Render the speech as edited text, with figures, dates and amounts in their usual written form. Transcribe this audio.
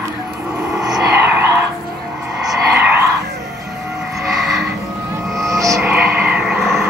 Sarah. Sarah. Sarah.